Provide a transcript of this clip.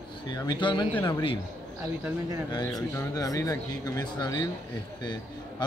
Sí, habitualmente en abril. Habitualmente en abril. Habitualmente en abril, aquí comienza en abril.